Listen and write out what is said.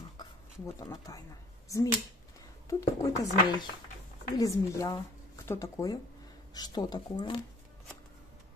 Так, вот она тайна. Змей. Тут какой-то змей или змея. Кто такое? Что такое?